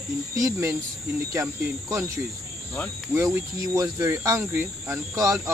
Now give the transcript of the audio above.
Impediments in the campaign countries, wherewith he was very angry and called.